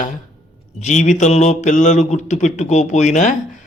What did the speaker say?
జీవితంలో పిల్లలు గుర్తుపెట్టుకోపోయినా.